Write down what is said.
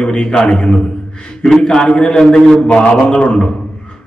ഇവർ ഈ കാണിക്കുന്നത്? ഇവർ കാണിക്കുന്നതിൽ എന്തെങ്കിലും ഭാവങ്ങളുണ്ടോ?